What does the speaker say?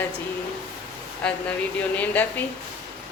હજી આજના વિડીયોને એન્ડ આપી.